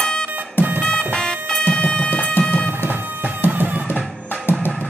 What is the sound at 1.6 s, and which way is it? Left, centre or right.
Music, left.